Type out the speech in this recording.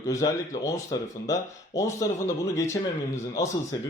Özellikle ons tarafında. Ons tarafında bunu geçemememizin asıl sebebi